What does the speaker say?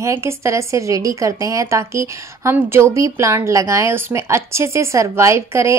हैं, किस तरह से रेडी करते हैं ताकि हम जो भी प्लांट लगाएं उसमें अच्छे से सरवाइव करें,